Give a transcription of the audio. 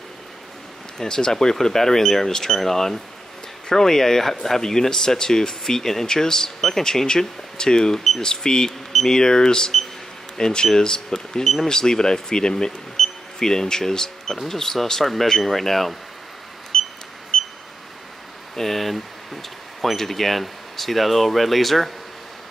And since I've already put a battery in there, I'm just turn it on. Currently, I have the unit set to feet and inches, but I can change it to just feet, meters, inches, but let me just leave it at feet and inches. But let me just start measuring right now. And point it again. See that little red laser?